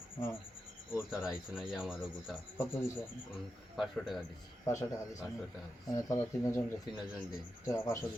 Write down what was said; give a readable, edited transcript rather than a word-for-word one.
হ্যাঁ। ও তারা আইছে না, ইয়া আমারও গোটা। কত দিছে? 500 টাকা দিছি। 500 টাকা দিছে? 500 টাকা দিছি। মানে তারা তিনজন রে? তিনজন দিই। টাকা 500।